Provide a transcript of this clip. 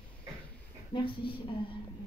Merci.